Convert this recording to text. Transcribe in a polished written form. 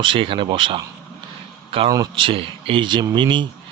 সে এখানে বসা? কারণ হচ্ছে এই যে মিনি।